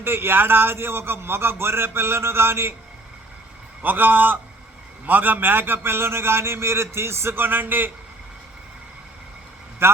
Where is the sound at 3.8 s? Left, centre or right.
Right.